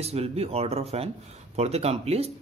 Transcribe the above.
This will be order of n for the complete.